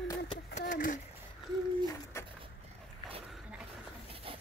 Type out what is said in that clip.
هالفستان.